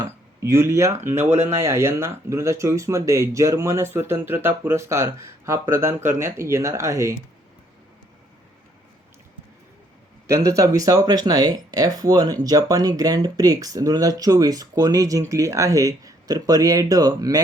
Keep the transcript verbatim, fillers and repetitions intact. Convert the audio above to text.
Yulia नवलनाया यांना दोन हजार चोवीसमध्ये जर्मन स्वतंत्रता पुरस्कार हा प्रदान करण्यात येणार आहे. त्यानंतरचा विसावा प्रश्न आहे, एफ वन जपानी ग्रँड प्रिक्स दोन हजार चोवीस कोणी जिंकली आहे? तर पर्याय ड. मॅक्स.